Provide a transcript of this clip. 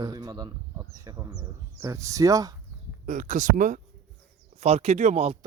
Duymadan atış yapamıyoruz. Evet, siyah kısmı fark ediyor mu altta?